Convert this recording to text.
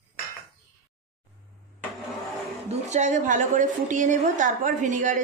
দুধটা আগে ভালো করে ফুটিয়ে নেব, তারপর ভিনিগারের।